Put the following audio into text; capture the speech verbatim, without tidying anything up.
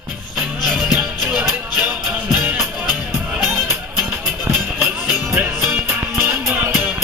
Since you got your guitar now, was a present from my mother.